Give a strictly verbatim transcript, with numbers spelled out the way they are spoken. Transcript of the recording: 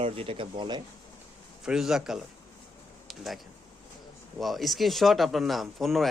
যেটাকে বলে ফিরোজা কালার। দেখেন, ওয়াও। স্ক্রিনশট, আপনার নাম, ফোন নম্বর।